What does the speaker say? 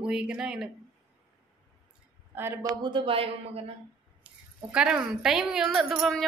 ᱦᱩᱭ ᱠᱟᱱᱟ ᱤᱱᱟᱹ᱾ ᱟᱨ ᱵᱟᱹᱵᱩ ᱫᱚ ᱵᱟᱭ ᱩᱢ ᱟᱠᱟᱱᱟ᱾ ᱚᱠᱟᱨᱮ ᱴᱟᱭᱤᱢ ᱜᱮ ᱩᱱᱟᱹᱜ ᱫᱚ ᱵᱟᱢ ᱧᱟᱢ᱾